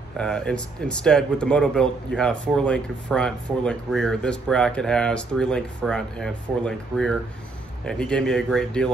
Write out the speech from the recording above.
Instead, with the Motobilt, you have 4-link front, 4-link rear. This bracket has 3-link front and 4-link rear. And he gave me a great deal.